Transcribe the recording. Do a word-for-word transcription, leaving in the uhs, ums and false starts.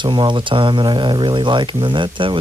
To him all the time, and I, I really like him, and that, that was.